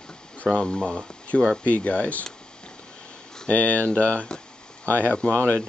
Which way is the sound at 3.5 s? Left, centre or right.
Left.